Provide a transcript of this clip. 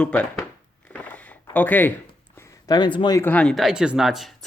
Super. Ok. Tak więc, moi kochani, dajcie znać,